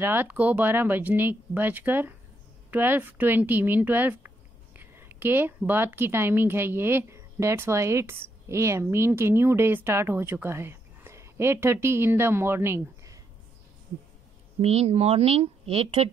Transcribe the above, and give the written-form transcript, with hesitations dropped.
रात को 12 बजने बजकर 12:20 मीन 12 के बाद की टाइमिंग है ये। That's why it's AM, mean के new day start हो चुका है। 8:30 in the morning mean morning 8:30।